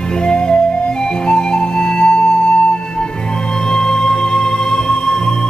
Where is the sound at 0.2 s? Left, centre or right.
Centre.